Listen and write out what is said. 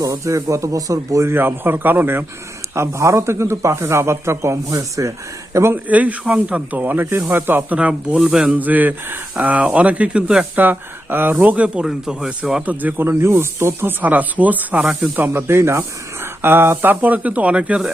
যে গত বছর বৈরী আবহাওয়ার কারণে ভারতে কিন্তু পাটের আবাদটা কম হয়েছে এবং এই সংক্রান্ত অনেকেই হয়তো আপনারা বলবেন যে অনেকেই কিন্তু একটা রোগে পরিণত হয়েছে, অর্থাৎ যে কোনো নিউজ তথ্য ছাড়া, সোর্স ছাড়া কিন্তু আমরা দেই না। তারপরে কিন্তু অনেকের